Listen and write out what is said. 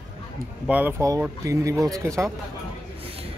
12 forward 3 reverse के साथ।